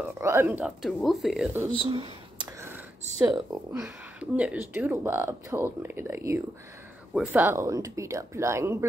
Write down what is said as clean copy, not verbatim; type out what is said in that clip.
I'm Dr. Wolfiears. So, Nurse Doodlebob told me that you were found beat up, lying